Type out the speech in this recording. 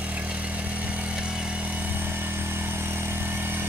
(no speech)